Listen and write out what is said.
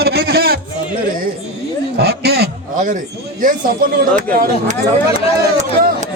సర్లేరి. Okay. ఆగరి, ఏం సప్పట్లు?